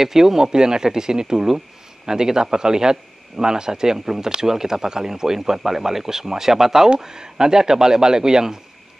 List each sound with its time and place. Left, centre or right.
0.0 s a man's voice: centre
7.0 s a man's voice: right